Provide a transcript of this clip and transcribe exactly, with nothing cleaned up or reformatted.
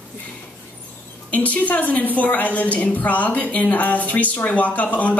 In two thousand four, I lived in Prague in a three-story walk-up owned by